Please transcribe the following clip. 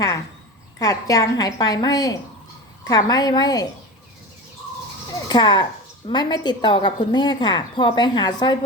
ค่ะ ขาดจางหายไปไม่ ค่ะไม่ ค่ะไม่ติดต่อกับคุณแม่ค่ะ พอไปหาสร้อย